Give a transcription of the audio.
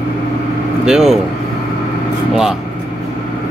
Deu, vamos lá.